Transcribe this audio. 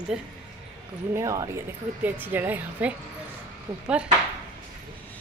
मंदिर घूमने। और ये देखो कितनी अच्छी जगह है यहाँ पे ऊपर।